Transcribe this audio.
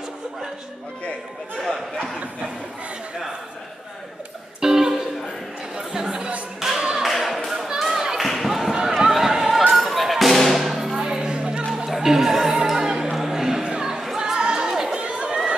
Okay, that's fun. Thank you, thank you. Now.